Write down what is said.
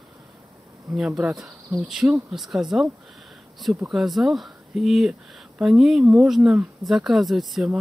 Меня брат научил, рассказал, все показал. И по ней можно заказывать себе.